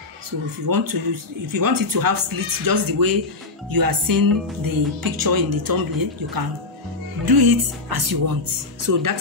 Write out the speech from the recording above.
So if you want to use, if you want it to have slits just the way you are seeing the picture in the thumbnail, you can do it as you want. So that.